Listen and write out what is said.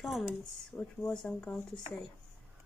Comments. What was I'm going to say?